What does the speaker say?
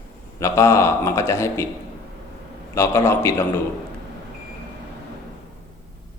แล้วก็มันก็จะให้ปิด เราก็ลองปิดลองดู